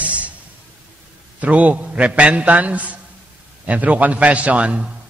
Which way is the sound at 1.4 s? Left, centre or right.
Right.